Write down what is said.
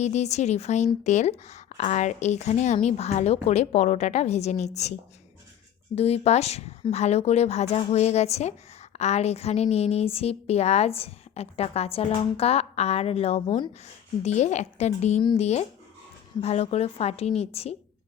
দিয়ে দিয়েছি রিফাইন তেল, আর এইখানে আমি ভালো করে পরোটাটা ভেজে নিচ্ছি। দুই পাশ ভালো করে ভাজা হয়ে গেছে। আর এখানে নিয়ে নিয়েছি পেঁয়াজ, একটা কাঁচা লঙ্কা আর লবণ দিয়ে একটা ডিম দিয়ে ভালো করে ফাটিয়ে নিচ্ছি।